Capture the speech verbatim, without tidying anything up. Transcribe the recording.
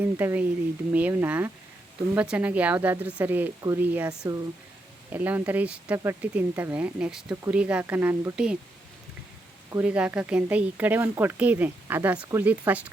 ತಿಂತವೆ ಇದು ಇದು ಮೇವನ್ನ ತುಂಬ ಚೆನ್ನಾಗಿ. ಯಾವುದಾದ್ರೂ ಸರಿ, ಕುರಿ, ಹಸು ಎಲ್ಲ ಒಂಥರ ಇಷ್ಟಪಟ್ಟು ತಿಂತವೆ. ನೆಕ್ಸ್ಟ್ ಕುರಿಗೆ ಹಾಕೋಣ ಅಂದ್ಬಿಟ್ಟು, ಕುರಿಗೆ ಹಾಕೋಕ್ಕೆ ಅಂತ ಈ ಕಡೆ ಒಂದು ಕೊಟ್ಟಿಗೆ ಇದೆ, ಅದು ಹಸುಗಳ್ದಿತ್ತು ಫಸ್ಟ್.